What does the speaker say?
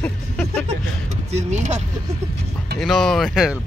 Sí es mía. Y no, el